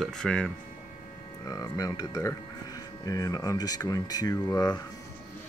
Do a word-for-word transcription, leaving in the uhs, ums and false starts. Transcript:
That fan uh, mounted there, and I'm just going to uh,